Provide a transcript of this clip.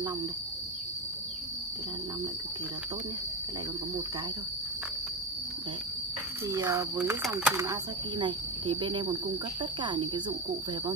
Long đây. Cái lan long lại cực kỳ là tốt nhé. Cái này còn có một cái thôi. Đấy. Thì với cái dòng kìm Asaki này thì bên em còn cung cấp tất cả những cái dụng cụ về bonsai.